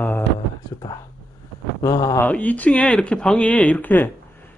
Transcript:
좋다. 와, 2층에 이렇게 방이 이렇게.